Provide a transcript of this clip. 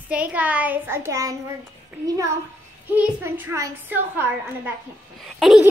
Today, guys, again, he's been trying so hard on the back handspring. And he can